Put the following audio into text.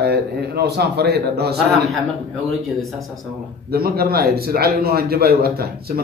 Inuu saan farihii dhadhaho. Faraha maxaa marka muxuu ula jeeday saasaas ula? De ma garanayo, Sid Cali inuu hanjabayo u egtahay si.